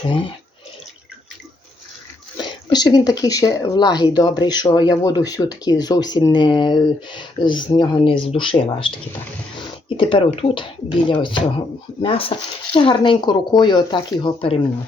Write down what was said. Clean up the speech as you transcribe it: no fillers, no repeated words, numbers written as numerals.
Лише він такий ще влагий, добрий, що я воду всю таки зовсім не з нього не здушила аж таки так. І тепер отут, біля оцього м'яса, я гарненько рукою отак його перемну.